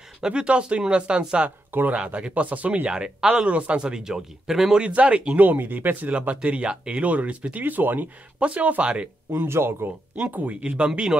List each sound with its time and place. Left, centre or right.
0.2 s speech: centre
1.7 s speech: right
2.0 s speech: centre
2.9 s speech: centre
5.4 s speech: right
7.6 s speech: right
9.5 s a man's voice: right
10.1 s speech: right